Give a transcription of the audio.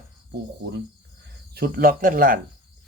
ปู่ขุน ชุดล็อกเงินล้าน